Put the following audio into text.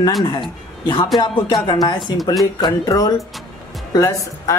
None है। यहाँ पे आपको क्या करना है, सिंपली Ctrl+Alt।